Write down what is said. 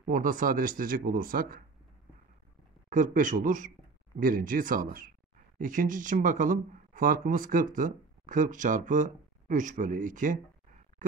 Burada sadeleştirecek olursak 45 olur. Birinciyi sağlar. İkinci için bakalım. Farkımız 40'tı. 40 çarpı 3 bölü 2.